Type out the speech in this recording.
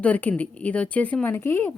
దొరికింది. ఇది వచ్చేసి మనకి.